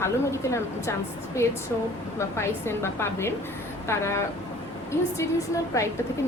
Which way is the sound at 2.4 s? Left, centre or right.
Centre.